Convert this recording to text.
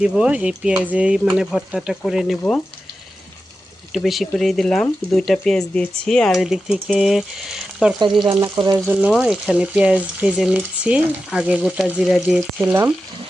দিব, এই পেঁয়াজেই মানে ভর্তাটা করে নেব। একটু বেশি করেই দিলাম, দুইটা পেঁয়াজ দিয়েছি। আর এদিক থেকে তরকারি রান্না করার জন্য এখানে পেঁয়াজ ভেজে নিচ্ছি। আগে গোটা জিরা দিয়েছিলাম।